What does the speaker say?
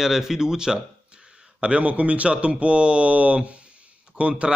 Fiducia. Abbiamo cominciato un po'